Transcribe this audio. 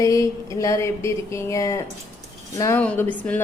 எல்லாரும் எப்படி இருக்கீங்க? நான் உங்கள் பிஸ்மில்லா.